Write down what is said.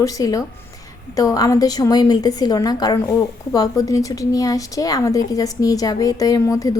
করছিল, তো আমাদের সময় মিলতেছিল না, কারণ ও খুব অল্প দিনের ছুটি নিয়ে আসছে, আমাদেরকে জাস্ট নিয়ে যাবে। তো এর মধ্যে।